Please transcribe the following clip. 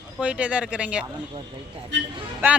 போயிட்டே தான் இருக்கிறீங்க. அவனுக்கு ஒரு பெல்ட்.